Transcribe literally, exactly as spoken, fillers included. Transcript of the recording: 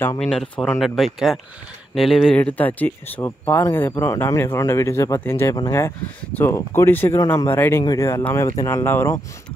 Dominar four hundred பைக்கை delivery எடுத்தாச்சு. So பாருங்கள், இதுக்கப்புறம் Dominar four hundred வீடியோஸை பார்த்து என்ஜாய் பண்ணுங்கள். ஸோ கூடிய சீக்கிரம் நம்ம ரைடிங் வீடியோ எல்லாமே பற்றி நல்லா வரும்.